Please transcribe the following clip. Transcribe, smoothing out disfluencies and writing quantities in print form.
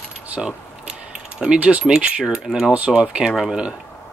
So let me just make sure, and then also off camera I'm gonna